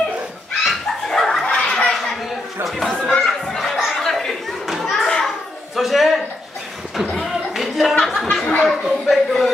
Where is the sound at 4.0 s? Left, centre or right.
Centre.